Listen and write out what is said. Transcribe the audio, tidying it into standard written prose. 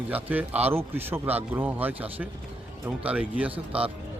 যাতে আরও কৃষকরা আগ্রহ হয় চাষে এবং তারা এগিয়ে আসে, তার।